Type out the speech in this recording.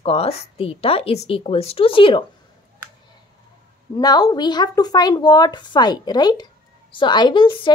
Cos theta is equals to 0. Now we have to find what? Phi, right? So I will set